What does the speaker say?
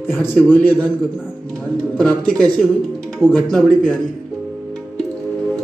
प्यार से बोलिए धन गुरु नानक। प्राप्ति कैसे हुई, वो घटना बड़ी प्यारी है।